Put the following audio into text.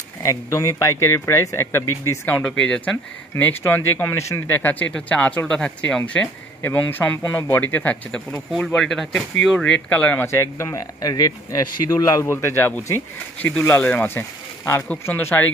একদমই পাইকারি প্রাইস, একটা বিগ ডিসকাউন্টও পেয়ে যাচ্ছেন। নেক্সট ওয়ান যে কম্বিনেশনটি দেখাচ্ছে, এটা হচ্ছে আঁচলটা থাকছে এই অংশে এবং সম্পূর্ণ বডিতে থাকছে, এটা পুরো ফুল বডিতে থাকছে পিওর রেড কালারের মাঝে, একদম রেড সিঁদুর লাল বলতে যা বুঝি সিঁদুর লালের মাঝে। আর খুব সুন্দর শাড়ি।